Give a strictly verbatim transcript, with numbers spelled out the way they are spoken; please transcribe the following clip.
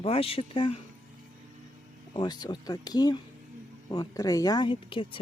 Бачите, ось отакі, о, три ягідки.